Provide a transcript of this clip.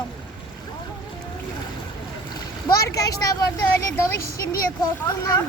Bu arkadaşlar bu arada öyle dalış için diye korktuğumdan.